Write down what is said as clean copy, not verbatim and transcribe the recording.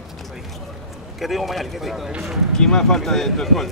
¿Qué te digo, Mayali? ¿Qué te digo? ¿Quién más falta de tu escolta?